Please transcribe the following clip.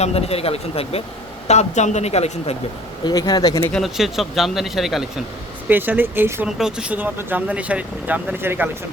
Jamdani sari collection থাকবে, তাঁত Jamdani collection থাকবে। এখানে দেখেন, এখানে হচ্ছে সব জামদানি শাড়ি কালেকশন। স্পেশালি এই শোরুমটা হচ্ছে শুধুমাত্র জামদানি শাড়ি কালেকশন।